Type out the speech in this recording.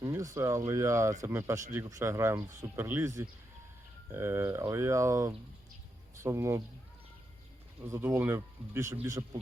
Місце, але це ми перший рік вже граємо в Суперлізі. Але я все одно задоволений більше.